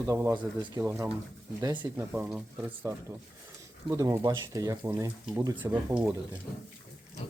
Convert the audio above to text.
Туди влазить десь кілограм 10, напевно, предстарту. Будемо бачити, як вони будуть себе поводити.